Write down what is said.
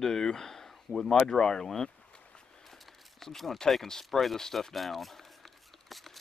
Do with my dryer lint. So I'm just going to take and spray this stuff down.